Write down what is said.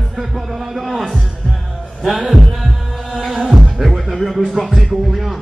Fais pas dans la danse. Et ouais, t'as vu un peu ce parti qu'on vient.